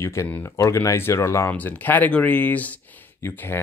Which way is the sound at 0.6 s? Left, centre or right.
Left.